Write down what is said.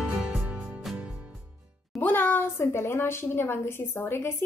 Bună! Sunt Elena și bine v-am găsit sau regăsit.